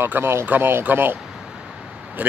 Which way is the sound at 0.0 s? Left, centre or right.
Right.